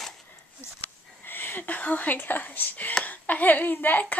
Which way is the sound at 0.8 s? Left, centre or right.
Left.